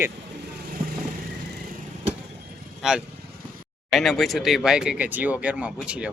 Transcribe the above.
હાલ ભાઈને પૂછ્યું તો એ ભાઈ કહે કે જીઓ કેરમાં પૂછી લે.